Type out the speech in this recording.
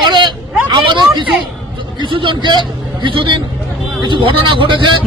আমাদের কিছু জনকে কিছুদিন কিছু ঘটনা ঘটেছে।